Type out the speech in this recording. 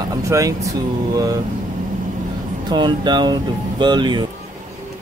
I'm trying to turn down the volume.